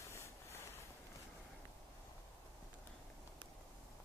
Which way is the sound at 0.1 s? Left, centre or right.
Left.